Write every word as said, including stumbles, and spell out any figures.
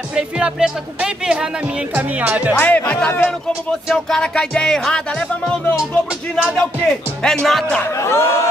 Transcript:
Prefiro a preta com baby hair na minha encaminhada. Aê, mas tá vendo como você é um cara com a ideia errada? Leva mal não, o dobro de nada é o quê? É nada.